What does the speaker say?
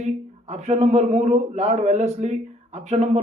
Option number 3 Lord Wellesley, option number